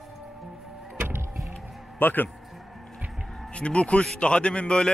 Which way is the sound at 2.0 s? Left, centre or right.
Left.